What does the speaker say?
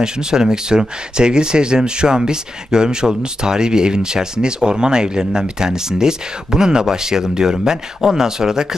Şunu söylemek istiyorum. Sevgili seyircilerimiz, şu an biz görmüş olduğunuz tarihi bir evin içerisindeyiz. Orman evlerinden bir tanesindeyiz. Bununla başlayalım diyorum ben. Ondan sonra da